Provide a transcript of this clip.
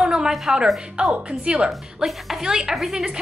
Oh no, my powder. Oh, concealer. Like, I feel like everything just